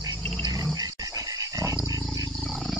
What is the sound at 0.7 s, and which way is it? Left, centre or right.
Dog, right.